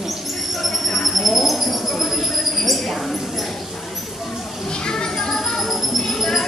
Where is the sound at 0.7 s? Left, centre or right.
Centre.